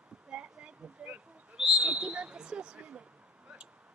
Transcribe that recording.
Wij gebruiken Retina.